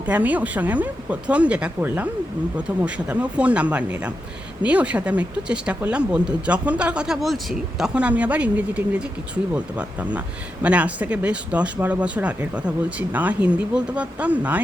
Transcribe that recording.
ওর সঙ্গে আমি প্রথম যেটা করলাম, প্রথম ওর সাথে আমি ফোন নাম্বার নিলাম, নিয়ে ওর সাথে আমি একটু চেষ্টা করলাম বন্ধু। যখনকার কথা বলছি তখন আমি আবার ইংরেজি টিংরেজি কিছুই বলতে পারতাম না, মানে আজ থেকে বেশ 10-12 বছর আগের কথা বলছি, না হিন্দি বলতে পারতাম না।